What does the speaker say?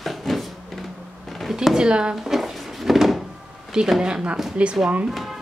Petite la piga le na this one.